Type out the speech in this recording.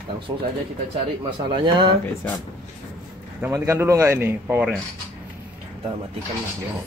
Langsung saja kita cari masalahnya. Oke, siap. Kita matikan dulu nggak ini powernya? Kita matikan lah.